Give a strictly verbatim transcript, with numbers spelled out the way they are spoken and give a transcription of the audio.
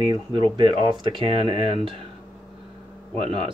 Little bit off the can and whatnot.